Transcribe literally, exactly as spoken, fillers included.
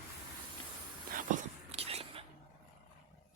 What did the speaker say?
Ne yapalım? Gidelim mi?